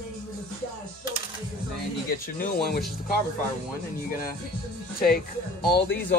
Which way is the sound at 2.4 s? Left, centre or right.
Left.